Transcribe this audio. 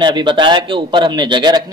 अभी बताया कि ऊपर हमने जगह रखनी।